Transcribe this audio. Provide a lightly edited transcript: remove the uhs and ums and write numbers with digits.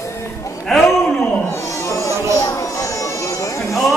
E uno! No.